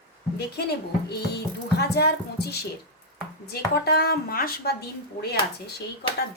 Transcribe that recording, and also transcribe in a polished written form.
দেখে নেব এই 2025-এর যে কটা মাস বা দিন পড়ে আছে সেই কটা।